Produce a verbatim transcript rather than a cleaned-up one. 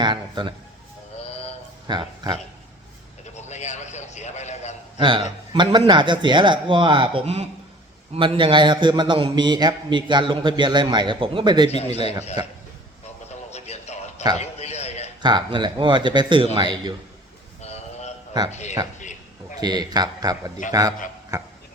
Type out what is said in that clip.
านครับตอนนั้น เออ ครับครับ เดี๋ยวผมรายงานว่าเครื่องเสียไปแล้วกัน เออมันมันน่าจะเสียแหละเพราะว่าผมมันยังไงนะคือมันต้องมีแอปมีการลงทะเบียนอะไรใหม่แต่ผมก็ไม่ได้บินเลยครับครับ เพราะมันต้องลงทะเบียนต่อต่อ ครับ อายุเรื่อยๆไง ครับนั่นแหละว่าจะไปซื้อใหม่อยู่ อ่า ครับ โอเค ครับ โอเค โอเคครับครับสวัสดีครับครับ